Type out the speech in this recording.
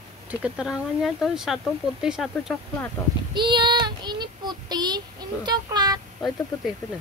Di keterangannya itu satu putih, satu coklat toh. Iya, ini putih, ini coklat. Oh, itu putih benar.